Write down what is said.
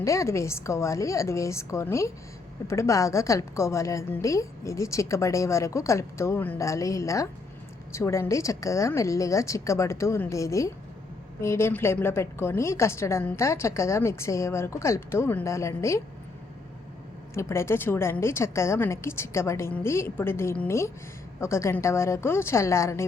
అది వేసుకోవాలి. అది వేసుకొని ఇప్పుడు బాగా కలుపుకోవాలండి. ఇది చిక్కబడే వరకు కలుపుతూ ఉండాలి. ఇలా చూడండి, చక్కగా మెల్లిగా చిక్కబడుతూ ఉంది. ఇది మీడియం ఫ్లేమ్లో పెట్టుకొని కస్టర్డ్ అంతా చక్కగా మిక్స్ అయ్యే వరకు కలుపుతూ ఉండాలండి. ఇప్పుడైతే చూడండి, చక్కగా మనకి చిక్కబడింది. ఇప్పుడు దీన్ని ఒక గంట వరకు చల్లారని.